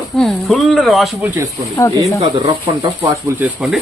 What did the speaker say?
Full washable చేసుకోండి, ఏం కాదు, rough and tough washable చేసుకోండి.